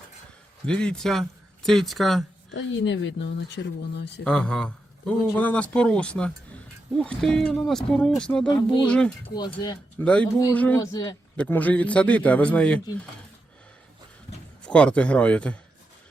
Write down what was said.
Дивіться, цицька. Та її не видно, вона червона ось яка. Ага. О, вона у нас поросна. Ух ти, вона у нас поросна, дай А ви, Боже. кози. Дай А ви, Боже. кози. Так може і відсадити, а ви з неї в карти граєте.